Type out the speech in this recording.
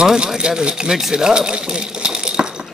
Hunt. I gotta mix it up. I can't.